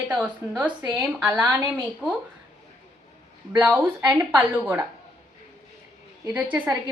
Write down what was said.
అయితే వస్తుందో సేమ్ అలానే మీకు బ్లౌజ్ అండ్ పళ్ళు కూడా. ఇది వచ్చేసరికి.